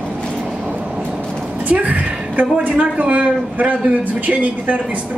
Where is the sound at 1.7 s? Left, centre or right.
Right.